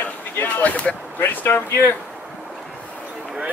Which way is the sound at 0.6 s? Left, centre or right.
Left.